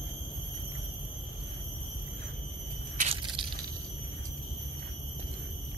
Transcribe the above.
(no speech)